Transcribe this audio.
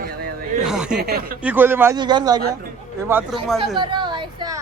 ही खोली माझी काय जागा, हे बाथरूम माझे.